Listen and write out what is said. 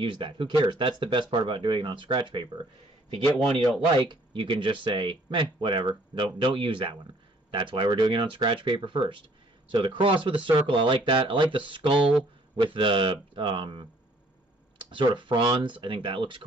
Use that. Who cares? That's the best part about doing it on scratch paper. If you get one you don't like, you can just say, meh, whatever. Don't use that one. That's why we're doing it on scratch paper first. So the cross with the circle, I like that. I like the skull with the sort of fronds. I think that looks cool.